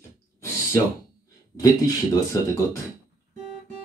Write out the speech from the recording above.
Все. 2020 год.